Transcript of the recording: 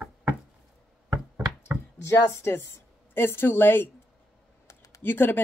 Justice. It's too late. You could have been